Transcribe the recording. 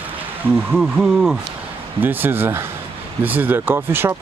Ooh-hoo-hoo. This is the coffee shop.